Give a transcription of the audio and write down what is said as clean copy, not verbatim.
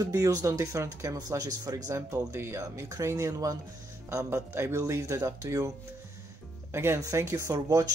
Could be used on different camouflages, for example the Ukrainian one, but I will leave that up to you. Again, thank you for watching.